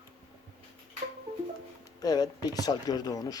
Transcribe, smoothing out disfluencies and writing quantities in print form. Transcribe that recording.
Evet, bilgisayar gördü onu.